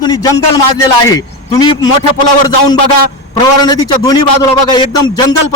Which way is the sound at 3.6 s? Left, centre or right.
Centre.